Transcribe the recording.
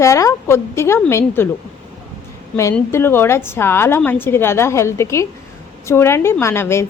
కొద్దిగా మెంతులు కూడా చాలా మంచిది కదా హెల్త్కి. చూడండి మన వెజ్.